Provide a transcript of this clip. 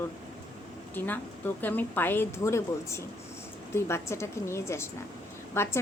টিনা, তোকে আমি পায়ে ধরে বলছি, তুই বাচ্চাটাকে নিয়ে যাস না। বাচ্চা।